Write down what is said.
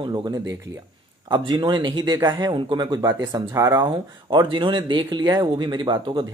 उन लोगों ने देख लिया। अब जिन्होंने नहीं देखा है उनको मैं कुछ बातें समझा रहा हूं, और जिन्होंने देख लिया है वो भी मेरी बातों को।